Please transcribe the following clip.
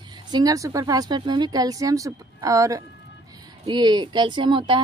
Single super phosphate में भी calcium और ये कैल्शियम होता है।